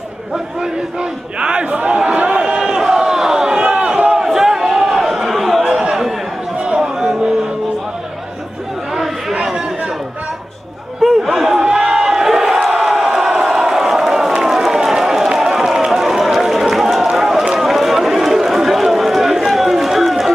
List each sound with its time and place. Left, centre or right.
0.6 s a man's voice: right
2.1 s a sound: right
4.3 s chatter: centre
5.6 s a sound: centre
9.3 s chatter: right
11.0 s chatter: centre
11.5 s crowd: centre
15.2 s run: centre